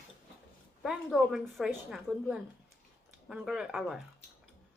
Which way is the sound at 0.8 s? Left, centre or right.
Centre.